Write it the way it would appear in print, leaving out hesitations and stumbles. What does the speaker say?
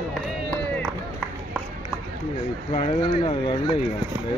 ఇప్పుడు ఆడేది వాడు ఇక.